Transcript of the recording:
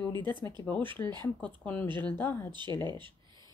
الوليدات ما كيبغوش اللحم كتكون مجلده، هادشي علاش.